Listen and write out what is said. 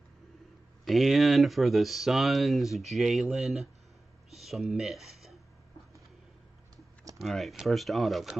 And for the Suns, Jalen Smith. All right, first auto.